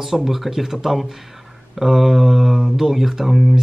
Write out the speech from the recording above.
Особых каких-то там долгих там.